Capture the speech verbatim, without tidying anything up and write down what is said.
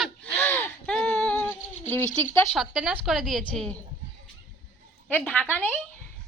লিপস্টিকটা সত্যানাশ করে দিয়েছে। এর ঢাকা নেই।